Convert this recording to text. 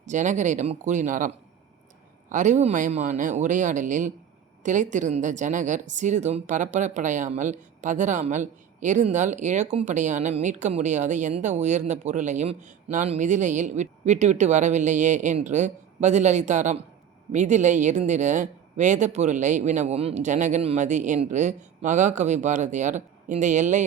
ஜனகரிடம் கூறினாராம். அறிவுமயமான உரையாடலில் திளைத்திருந்த ஜனகர் சிறிதும் பரபரப்படையாமல் பதறாமல், எரிந்தால் இழக்கும்படியான மீட்க முடியாத எந்த உயர்ந்த பொருளையும் நான் மிதிலையில் விட்டுவிட்டு வரவில்லையே என்று பதிலளித்தாராம். மிதிலை எரிந்திட வேத பொருளை வினவும் ஜனகன் மதி என்று மகாகவி பாரதியார் இந்த எல்லை.